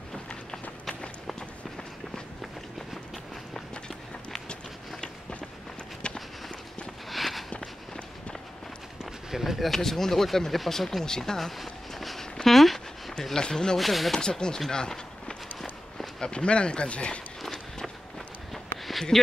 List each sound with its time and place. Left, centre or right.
0.1 s run: centre
6.0 s walk: left
7.1 s a sound: centre
9.3 s speech: centre
11.3 s train: centre
12.4 s a sound: centre
13.4 s speech: centre
13.7 s speech: centre
14.1 s speech: centre
17.5 s walk: centre
18.5 s a sound: centre